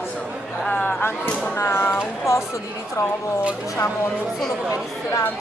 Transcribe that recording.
Anche un posto di ritrovo, diciamo, non solo come ristorante.